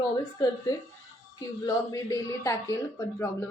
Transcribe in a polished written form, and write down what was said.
Promise करते की vlog मी daily टाकेल, पण प्रॉब्लेम.